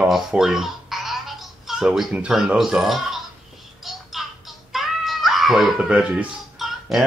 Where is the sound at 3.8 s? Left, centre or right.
Centre.